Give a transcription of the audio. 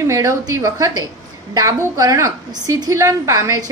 મેળવતી વખતે ડાબુ કર્ણક શિથિલન પામે છે.